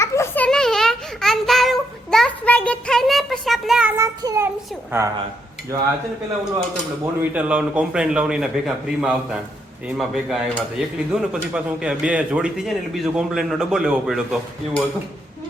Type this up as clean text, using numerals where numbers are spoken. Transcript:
આપણે છે ને હે અંધારું 10 વાગે થઈને પછી આપણે આનાથી રમશું. હા, જો આ છે ને, પેલા ઓલું આવતો આપણે બોર્નવિટા લાવ ને કોમ્પ્લેન લાવ ને એના ભેગા ફ્રીમાં આવતા, એમાં ભેગા આવ્યા હતા. એક લીધું ને પછી પાછું કે બે જોડી થઈ જાય ને એટલે બીજું કોમ્પ્લેનનો ડબ્બો લેવો પડ્યો હતો, એવું હતું.